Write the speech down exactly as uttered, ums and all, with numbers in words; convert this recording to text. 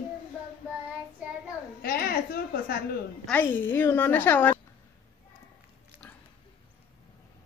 Eh, si uko saloon. Ai, hii unaonesha watu.